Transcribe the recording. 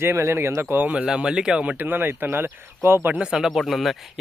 விஜய் மேலே எனக்கு எந்த கோவமும் இல்லை, மல்லிகாவை மட்டும்தான் நான் இத்தனை நாள் கோவப்பட்டுன்னு சண்டை போட்டுன்னு வந்தேன்.